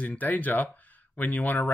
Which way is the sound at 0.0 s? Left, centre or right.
Left.